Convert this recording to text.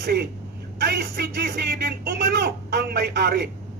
Ay si GC din umano ang may-ari.